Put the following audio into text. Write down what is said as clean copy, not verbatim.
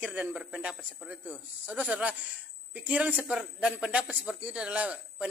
Dan berpendapat seperti itu. Saudara-saudara, pikiran dan pendapat seperti itu adalah.